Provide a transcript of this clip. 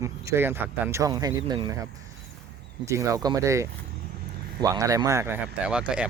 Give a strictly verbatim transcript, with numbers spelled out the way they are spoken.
ช่วยกันผลักดันช่องให้นิดนึงนะครับ จริงๆเราก็ไม่ได้ หวังอะไรมากนะครับ แต่ว่าก็แอบ